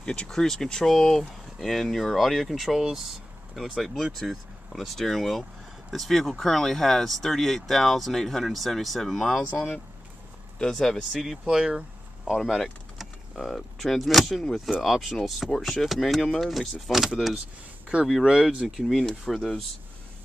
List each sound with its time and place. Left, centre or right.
0.0 s speech: left
0.3 s speech: centre
10.6 s speech: centre
11.0 s speech: centre
11.4 s speech: centre
12.4 s speech: centre
18.8 s speech: centre